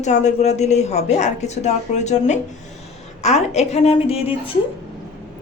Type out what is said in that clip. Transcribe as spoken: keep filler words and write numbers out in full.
চালের গুঁড়া দিলেই হবে, আর কিছু দেওয়ার প্রয়োজন নেই। আর এখানে আমি দিয়ে দিচ্ছি।